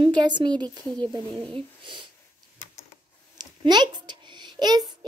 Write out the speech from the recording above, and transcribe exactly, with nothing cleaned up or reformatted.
इसमें देखिए ये बने हुए हैं। Next is.